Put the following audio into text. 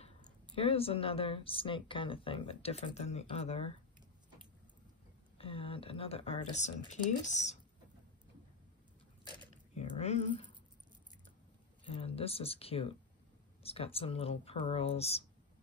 Here's another snake kind of thing, but different than the other. And another artisan piece. Earring. And this is cute. It's got some little pearls.